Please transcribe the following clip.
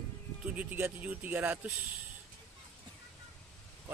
737-300.